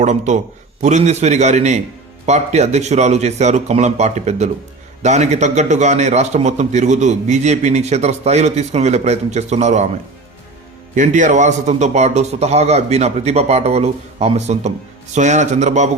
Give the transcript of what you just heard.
పోవడంతో పురంధేశ్వరి గారిని పార్టీ అధ్యక్షురాలు చేశారు కమలం పార్టీ పెద్దలు. దానికి తగ్గట్టుగానే రాష్ట్రం మొత్తం తిరుగుతూ బీజేపీని క్షేత్రస్థాయిలో తీసుకుని వెళ్లే ప్రయత్నం చేస్తున్నారు ఆమె. ఎన్టీఆర్ వారసత్వంతో పాటు స్వతహాగా అబ్బిన ప్రతిభ పాటవలు ఆమె సొంతం. స్వయాన చంద్రబాబు.